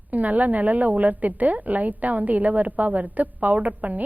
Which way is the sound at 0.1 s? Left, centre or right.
Right.